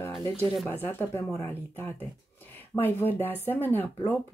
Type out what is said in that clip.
Alegere bazată pe moralitate. Mai văd de asemenea plop.